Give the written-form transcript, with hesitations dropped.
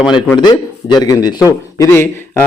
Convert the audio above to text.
అనేటువంటిది జరిగింది. సో ఇది